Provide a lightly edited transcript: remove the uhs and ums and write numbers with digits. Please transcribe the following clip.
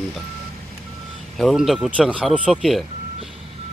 해운대 구청 하루속히.